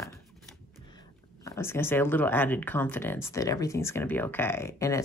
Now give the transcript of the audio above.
I was going to say a little added confidence that everything's going to be okay. And